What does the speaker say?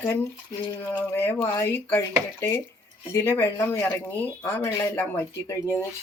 Chicken വേവായി കഴിഞ്ഞിട്ട് ഇതിലെ വെള്ളം ഇറങ്ങി ആ വെള്ളമെല്ലാം വറ്റി കഴിഞ്ഞതിന്.